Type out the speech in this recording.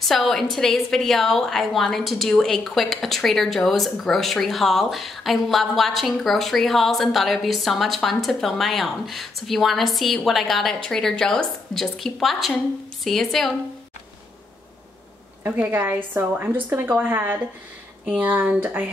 So in today's video, I wanted to do a quick Trader Joe's grocery haul. I love watching grocery hauls and thought it would be so much fun to film my own. So if you want to see what I got at Trader Joe's, just keep watching. See you soon. Okay guys, so I'm just gonna go ahead and I